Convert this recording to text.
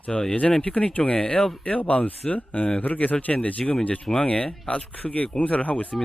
예전엔 피크닉 쪽에 에어바운스 그렇게 설치했는데 지금 이제 중앙에 아주 크게 공사를 하고 있습니다.